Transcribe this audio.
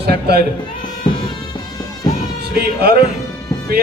ಆಗ್ತಾ ಇದೆ. ಶ್ರೀ ಅರುಣ್.